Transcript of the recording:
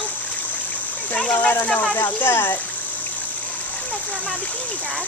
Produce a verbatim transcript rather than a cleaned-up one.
Say, well, I don't know about that. I'm messing up my bikini, guys.